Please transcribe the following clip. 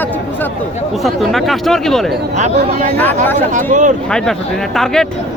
75 না? কাস্টমার কি বলে? 60-62 না? টার্গেট?